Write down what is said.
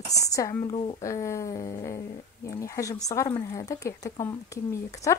تستعملوا يعني حجم صغر من هذا كيعطيكم كمية أكثر.